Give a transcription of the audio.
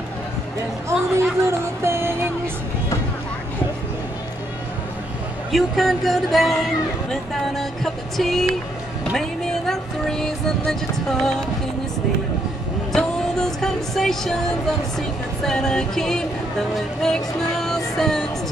And all these little things. You can't go to bed without a cup of tea. Maybe that's the reason that you talk in your sleep. And all those conversations are the secrets that I keep, though it makes no sense.